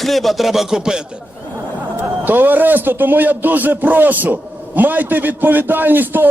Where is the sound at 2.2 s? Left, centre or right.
Right.